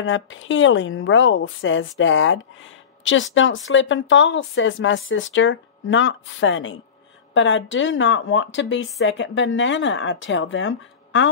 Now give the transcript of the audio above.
An appealing role, says Dad. Just don't slip and fall, says my sister. Not funny. But I do not want to be second banana, I tell them. I